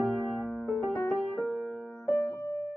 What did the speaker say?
(no speech)